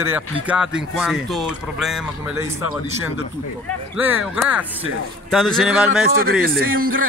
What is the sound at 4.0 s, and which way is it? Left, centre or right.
A man's voice, centre.